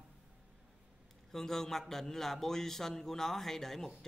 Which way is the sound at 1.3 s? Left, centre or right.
Centre.